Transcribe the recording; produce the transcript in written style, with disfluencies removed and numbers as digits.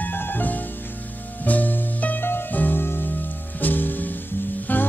(no speech)